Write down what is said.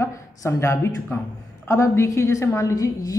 समझा भी चुका हूँ। अब आप देखिए, जैसे मान लीजिए।